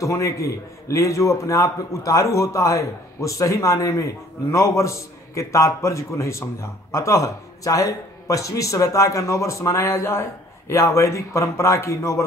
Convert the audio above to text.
होने के लिए जो अपने आप में उतारू होता है वो सही माने में 9 वर्ष के तात्पर्य को नहीं समझा। अतः चाहे पश्चिमी सभ्यता का 9 वर्ष मनाया जाए या वैदिक परंपरा की 9 वर्ष।